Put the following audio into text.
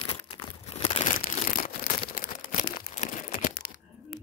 (no speech)